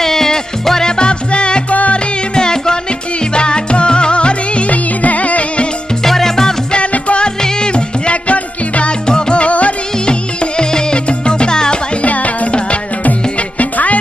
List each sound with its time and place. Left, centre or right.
0.0 s music: centre; by 5.6 s left
6.1 s music: centre
6.7 s music: left
10.1 s music: left
12.0 s music: left
13.6 s music: left